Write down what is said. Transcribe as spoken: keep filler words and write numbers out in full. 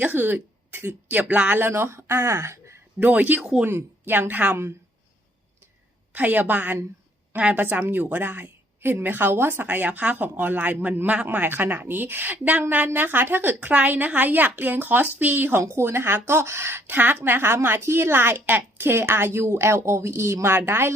ก็คือถือเก็บล้านแล้วเนาะอ่า โดยที่คุณยังทำ พยาบาลงานประจำอยู่ก็ได้ เห็นไหมคะว่าศักยภาพของออนไลน์มันมากมายขนาดนี้ ดังนั้นนะคะ ถ้าเกิดใครนะคะ อยากเรียนคอร์สฟรีของครูนะคะ ก็ทักนะคะมาที่ Line at k r u l o v e มาได้